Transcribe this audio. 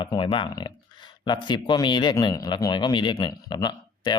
หลักหน่วยบ้างเนี่ย หลักสิบก็มีเลข1หลักหน่วยก็มีเลข1ครับเนาะแต่